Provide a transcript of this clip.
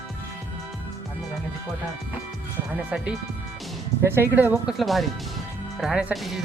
अन्नधान्याचे कोठार राहण्यासाठी. त्याच्या इकडे बघ कसलं भारी राहण्यासाठी जी.